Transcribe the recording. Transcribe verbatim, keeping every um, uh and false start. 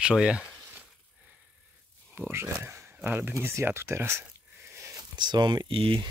Czoje. Boże, ale by mnie zjadł teraz. Są i